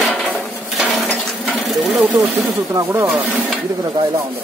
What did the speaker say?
இதை உள்ளே விட்டு ஒரு சுற்று சுற்றினா கூட இருக்கிற காயெல்லாம் வந்துடும்.